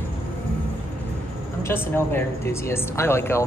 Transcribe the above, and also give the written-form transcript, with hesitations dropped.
I'm just an elevator enthusiast. I like elevators.